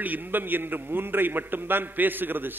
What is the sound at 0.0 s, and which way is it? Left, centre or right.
A man's voice, right.